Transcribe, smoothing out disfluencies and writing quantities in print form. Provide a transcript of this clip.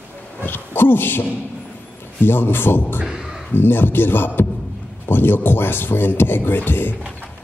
It's crucial. Young folk, never give up on your quest for integrity.